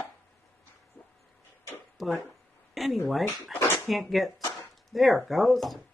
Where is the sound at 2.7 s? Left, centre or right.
Centre.